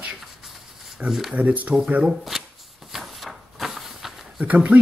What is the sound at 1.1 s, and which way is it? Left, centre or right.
Speech, centre.